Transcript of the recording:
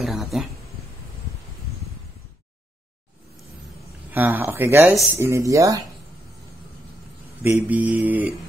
Air hangatnya. Nah, oke guys, ini dia baby.